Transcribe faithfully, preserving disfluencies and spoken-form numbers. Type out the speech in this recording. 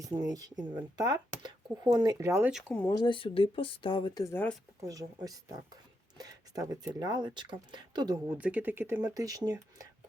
Різний інвентар кухонний. Лялечку можна сюди поставити. Зараз покажу. Ось так. Ставиться лялечка. Тут гудзики такі тематичні.